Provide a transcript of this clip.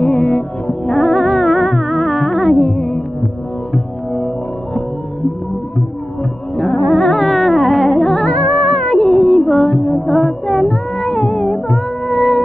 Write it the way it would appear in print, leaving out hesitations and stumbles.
नाही नाही बोलू तो नाही.